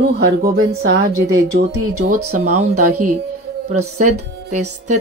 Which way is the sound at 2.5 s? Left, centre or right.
Right.